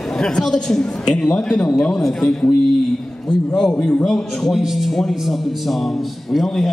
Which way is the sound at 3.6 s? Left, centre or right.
Centre.